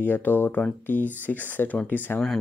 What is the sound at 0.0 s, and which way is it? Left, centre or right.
Speech, left.